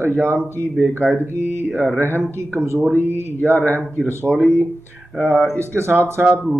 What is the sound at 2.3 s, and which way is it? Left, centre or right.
A man's voice, right.